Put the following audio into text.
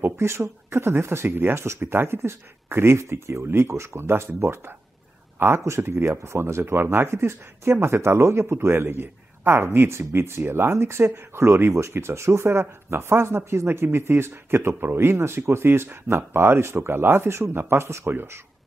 Από πίσω και όταν έφτασε η γριά στο σπιτάκι της, κρύφτηκε ο λύκος κοντά στην πόρτα. Άκουσε τη γριά που φώναζε το αρνάκι της και έμαθε τα λόγια που του έλεγε. Αρνίτσι μπίτσι ελάνοιξε, χλωρίβο σκίτσα σούφερα, να φας να πιεις να κοιμηθείς και το πρωί να σηκωθείς, να πάρεις το καλάθι σου, να πας στο σχολείο σου.